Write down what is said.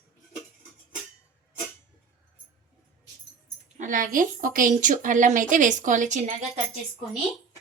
అలాగే 1 ఇంచు అల్లం అయితే వేసుకోవాలి చిన్నగా కట్ చేసుకొని.